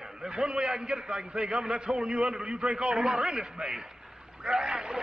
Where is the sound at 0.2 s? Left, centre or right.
Right.